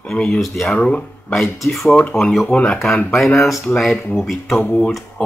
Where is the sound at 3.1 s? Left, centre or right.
Centre.